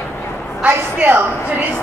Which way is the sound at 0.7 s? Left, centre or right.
Right.